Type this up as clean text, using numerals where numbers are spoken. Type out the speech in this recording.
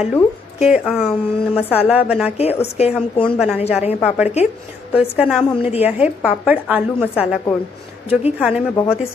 आलू के मसाला बना के उसके हम कोन बनाने जा रहे हैं पापड़ के। तो इसका नाम हमने दिया है पापड़ आलू मसाला कोन, जो कि खाने में बहुत ही।